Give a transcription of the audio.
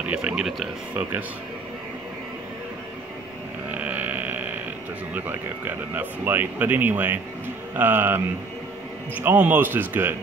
If I can get it to focus. It doesn't look like I've got enough light, but anyway, almost as good.